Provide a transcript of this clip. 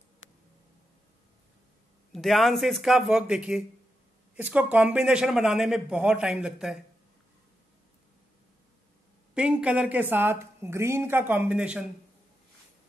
ध्यान से इसका वर्क देखिए, इसको कॉम्बिनेशन बनाने में बहुत टाइम लगता है। पिंक कलर के साथ ग्रीन का कॉम्बिनेशन।